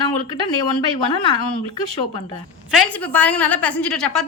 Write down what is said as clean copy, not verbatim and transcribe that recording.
நான் உங்கள்கிட்ட one by ஒன்னாக நான் உங்களுக்கு ஷோ பண்ணுறேன். ஃப்ரெண்ட்ஸ், இப்போ பாருங்கள், நல்லா பிசைஞ்சிட்டு சப்பாத்தி.